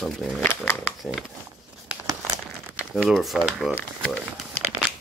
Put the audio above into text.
Something like that, I think. It was over $5, but.